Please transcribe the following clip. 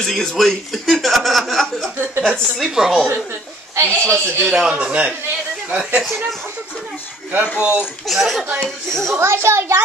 Using his weight. That's a sleeper hold. He's supposed to do that on the neck. Careful.